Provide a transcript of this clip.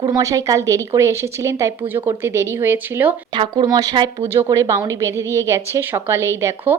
ঠাকুরমশাই কাল দেরি করে এসেছিলেন, তাই পুজো করতে দেরি হয়েছিল। ঠাকুরমশাই পুজো করে বাউনি বেঁধে দিয়ে গেছে সকালেই দেখো।